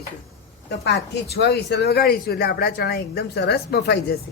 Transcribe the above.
તો 5થી 6 વિસલ વગાડીશું એટલે આપણા ચણા એકદમ સરસ બફાઈ જશે.